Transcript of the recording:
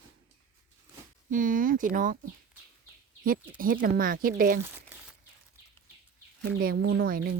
พี่น้อง เห็ดน้ำหมาก เห็ดแดง เห็ดแดงหมู่น้อยหนึ่ง